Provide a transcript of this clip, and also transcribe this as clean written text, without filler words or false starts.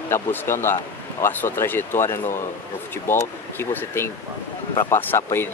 Está buscando a sua trajetória no futebol, o que você tem para passar para ele?